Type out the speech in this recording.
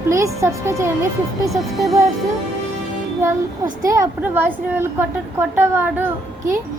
Please subscribe చేయండి. 50 subscribers వస్తే అప్పుడు వాయిస్ రివీల్ కొట్టవాడుకి.